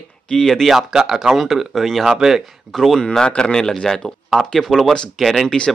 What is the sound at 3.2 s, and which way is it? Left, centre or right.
Speech, left.